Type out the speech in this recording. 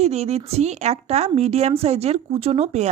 দিয়ে দিচ্ছি একটা মিডিয়াম সাইজের কুচনো পেঁয়াজ।